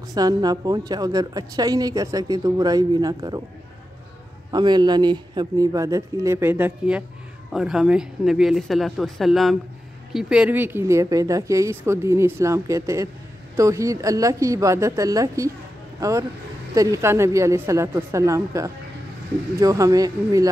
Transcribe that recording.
नुकसान ना पहुंचा। अगर अच्छा ही नहीं कर सकते तो बुराई भी ना करो। हमें अल्लाह ने अपनी इबादत के लिए पैदा किया और हमें नबी अलैहिस्सलाम की पैरवी के लिए पैदा किया। इसको दीन इस्लाम कहते हैं। तौहीद अल्लाह की इबादत अल्लाह की और तरीक़ा नबी अलैहिस्सलाम का जो हमें मिला।